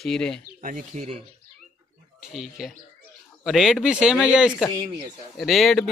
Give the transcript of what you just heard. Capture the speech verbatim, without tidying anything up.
खीरे। हाँ जी, खीरे। ठीक है, और रेट भी सेम है या इसका? सेम ही है सर। रेट भी।